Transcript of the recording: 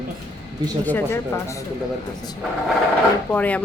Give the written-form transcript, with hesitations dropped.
20,500 টাকা, কানের দুলটা বের করছেন। আচ্ছা, এরপরে।